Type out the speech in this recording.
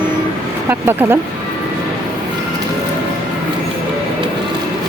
Bak bakalım.